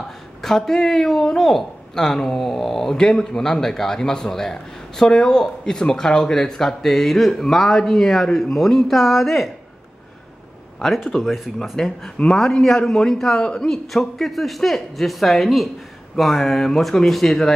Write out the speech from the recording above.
家庭用の、ゲーム機も何台かありますので、それをいつもカラオケで使っている周りにあるモニターで、あれちょっと上すぎますね。周りにあるモニターに直結して実際に持ち込みしていただい